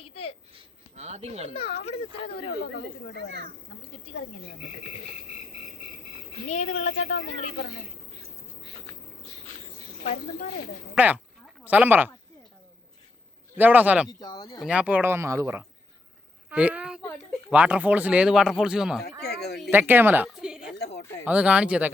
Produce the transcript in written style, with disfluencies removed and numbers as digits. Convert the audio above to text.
ആദ്യം കാണുന്നത്. അവിടെ ഇത്ര ദൂരമുള്ളൂ നമുക്ക് ഇങ്ങോട്ട് വരാൻ. നമ്മൾ ചുറ്റിക്കറങ്ങിയല്ലേ വന്നത്. ഇനി ഏത് വെള്ളച്ചാട്ടമാണ് നിങ്ങൾ ഈ പറഞ്ഞത്? പരുന്തുംപാറ. എവിടെയാ സ്ഥലം പറ. ഇതെവിടാ സ്ഥലം? കുഞ്ഞാപ്പ് എവിടെ വന്നാ അത് പറ. വാട്ടർഫോൾസിൽ ഏത് വാട്ടർഫോൾസിൽ വന്നാ? തെക്കേമല. അത് കാണിച്ചേ.